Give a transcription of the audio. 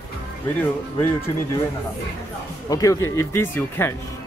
Ready to treat me durian or not? Okay, if this you catch,